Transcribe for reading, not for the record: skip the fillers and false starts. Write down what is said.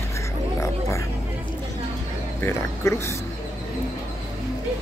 Xalapa, Veracruz.